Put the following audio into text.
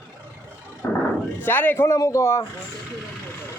ચારે ખૂણા મૂકો.